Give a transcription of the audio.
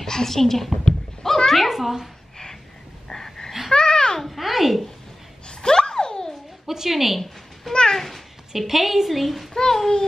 Let's change it. Oh, careful. Hi. Hi. Hey. What's your name? Nah. Say Paisley. Paisley.